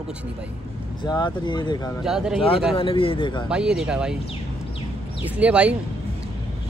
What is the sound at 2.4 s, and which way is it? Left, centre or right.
Speech, centre.